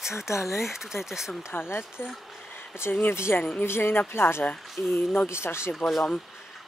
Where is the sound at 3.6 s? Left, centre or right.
Left.